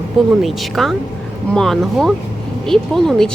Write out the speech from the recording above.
Полуничка, манго і полуничка.